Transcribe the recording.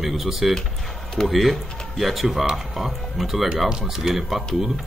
Amigos, você correr e ativar, ó, muito legal, consegui limpar tudo.